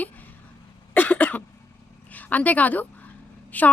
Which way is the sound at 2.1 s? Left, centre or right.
Left.